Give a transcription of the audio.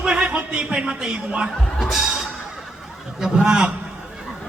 ไม่ให้คนตีเป็นมาตีกูวะ เจ้าภาพ